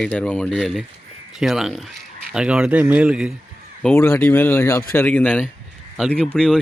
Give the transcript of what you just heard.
தருவோம் சொல்லி செய்கிறாங்க. அதுக்கு அடுத்து மேலுக்கு இப்போ வீடு கட்டி மேலே அப்சர் இருக்கும் தானே, அதுக்கு இப்படி ஒரு.